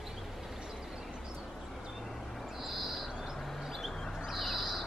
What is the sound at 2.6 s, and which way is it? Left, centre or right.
Bird, centre.